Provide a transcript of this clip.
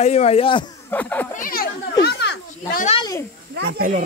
Ahí va ya. Mire, mamá, la dale. La pelo.